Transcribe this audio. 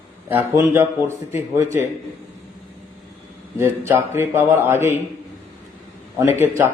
এখন যা পরিস্থিতি হয়েছে যে চাকরি পাওয়ার আগেই অনেকে।